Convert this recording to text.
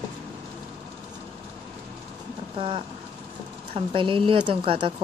แล้วก็ ทำไปเรื่อยๆจนกว่าจะครบ